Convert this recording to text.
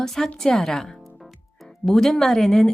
삭제하라. 모든 말에는